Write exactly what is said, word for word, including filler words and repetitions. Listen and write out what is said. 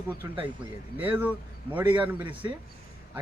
కూర్చుంటే అయిపోయేది. లేదు, మోడీ గారిని పిలిచి.